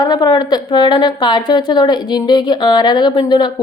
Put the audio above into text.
പ്രകടനം കാഴ്ചവെച്ചതോടെ ജിന്റോയ്ക്ക് ആരാധക പിന്തുണ.